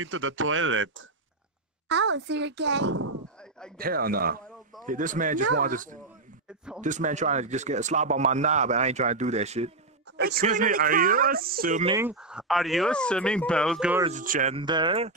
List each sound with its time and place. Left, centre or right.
0.0 s a child's voice: right
11.9 s speech: centre
14.0 s speech: right